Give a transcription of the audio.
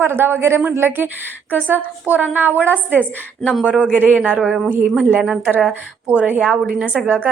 स्पर्धा वगैरे म्हटलं की कसं पोरांना आवड असतेच, नंबर वगैरे येणार ही म्हणल्यानंतर पोरं हे आवडीनं सगळं.